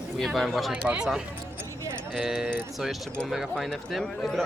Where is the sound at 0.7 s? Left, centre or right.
Right.